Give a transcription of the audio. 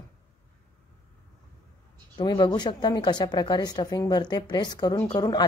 तुम्ही बघू शकता मी कशा प्रकारे स्टफिंग भरते, प्रेस करून करून.